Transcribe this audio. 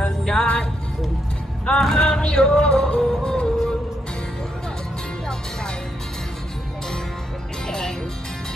I'm yours.